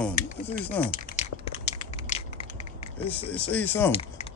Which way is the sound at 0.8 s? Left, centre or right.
Centre.